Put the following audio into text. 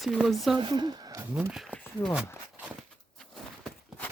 Сіла ззаду. Ну все.